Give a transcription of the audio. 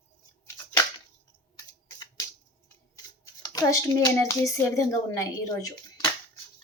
First మీ energies ఏ విధంగా ఉన్నాయి ఈరోజు?